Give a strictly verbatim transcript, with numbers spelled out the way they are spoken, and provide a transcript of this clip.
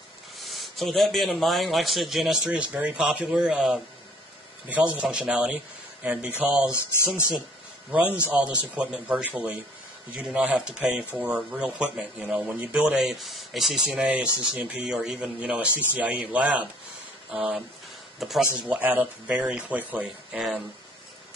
So with that being in mind, like I said, G N S three is very popular uh, because of functionality, and because since it runs all this equipment virtually, you do not have to pay for real equipment. You know, when you build a, a C C N A, a C C N P, or even, you know, a C C I E lab, um, the prices will add up very quickly. And